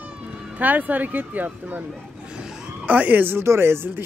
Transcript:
Ters hareket yaptın anne. Ay ezildi oraya ezildi.